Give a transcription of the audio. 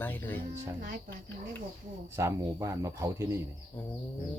ไร่เลย ใช่ หลายปานทางได้บ่ปู่ สามหมู่บ้านมาเผาที่นี่นี่ โอ้